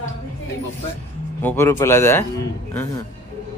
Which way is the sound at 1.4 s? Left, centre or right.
Centre.